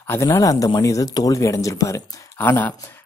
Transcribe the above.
அதனால அந்த மனிதர் தோல்வி அடைஞ்சிருப்பாரு. ஆனால்